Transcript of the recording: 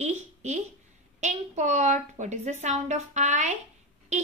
I, ink pot. What is the sound of I? I.